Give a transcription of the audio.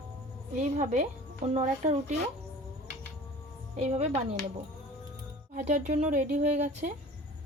এইভাবে অন্য আর একটা রুটিও এইভাবে বানিয়ে নেব। ভাজার জন্য রেডি হয়ে গেছে।